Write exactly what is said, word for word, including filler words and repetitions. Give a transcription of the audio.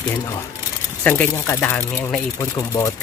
Yan oh. Isang ganyang kadami ang naipon kong bote.